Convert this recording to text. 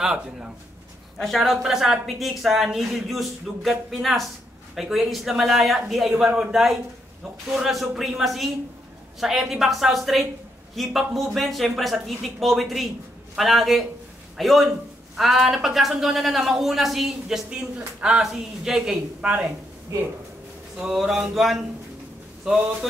Out, yun lang. Shoutout pala sa Atpitik, sa Needle Juice, Dugat Pinas, kay Kuya Isla Malaya, DIY or Die, Nocturnal Supremacy, sa Etivac South Street, Hip Hop Movement, syempre sa Titik Poetry, palagi. Ayun, napagkasundo na na mauna si Justin, si JK, pare. Ge. So, round 1. So,